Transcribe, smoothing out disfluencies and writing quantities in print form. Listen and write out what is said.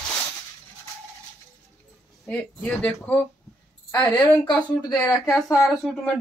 ये देखो, हरे रंग का सूट दे रखा है, सारा सूट में।